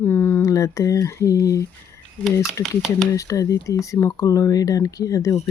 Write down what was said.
లేకపోతే ఈ waste, kitchen waste అది తీసి మొక్కల్లో వేయడానికి అది.